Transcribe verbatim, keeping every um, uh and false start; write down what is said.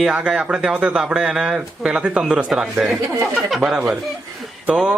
આ ગાય આપણે ત્યાં હોતે તો આપણે એને પહેલાથી તંદુરસ્ત રાખતે, બરાબર? તો.